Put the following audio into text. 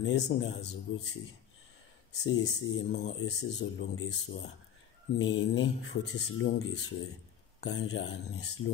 Nesingazi ukuthi siyisimo esizolungiswa nini futhi silungiswe kanjani.